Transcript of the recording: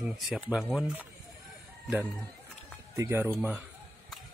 Siap bangun dan 3 rumah.